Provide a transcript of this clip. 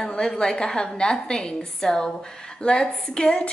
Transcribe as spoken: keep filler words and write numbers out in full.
And live like I have nothing. So let's get